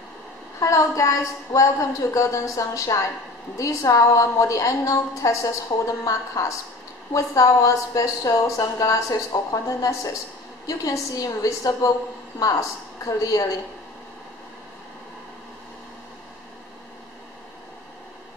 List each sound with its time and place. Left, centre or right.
0.6 s a woman's voice: left
5.7 s a woman's voice: left
6.0 s a woman's voice: left